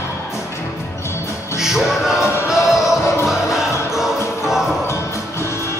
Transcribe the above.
Sure don't know what I'm going for.